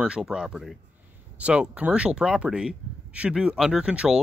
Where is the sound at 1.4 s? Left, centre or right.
Right.